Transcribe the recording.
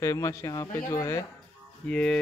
Famous यहाँ पे जो है ये।